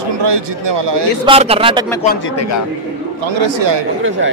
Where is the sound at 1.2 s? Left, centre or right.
Centre.